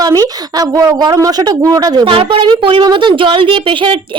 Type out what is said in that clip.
আমি গরম মশলাটা গুঁড়োটা দেবো। তারপর আমি পরিমাণ মতন জল দিয়ে প্রেশারে।